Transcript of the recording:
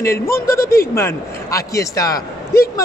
En el mundo de Bigman. Aquí está Bigman.